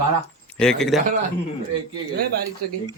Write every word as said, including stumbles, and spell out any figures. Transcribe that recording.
एक एक द्या. बारीक सगळे.